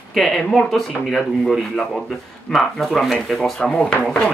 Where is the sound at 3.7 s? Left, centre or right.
Left.